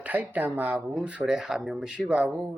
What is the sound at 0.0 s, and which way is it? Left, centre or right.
Speech, right.